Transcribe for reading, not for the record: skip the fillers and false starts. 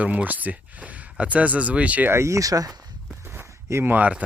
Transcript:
Кормушці. А це зазвичай Аїша і Марта.